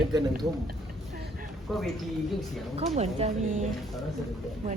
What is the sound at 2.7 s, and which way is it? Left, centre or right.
Speech, centre.